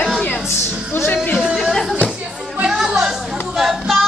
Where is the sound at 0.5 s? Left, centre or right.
Left.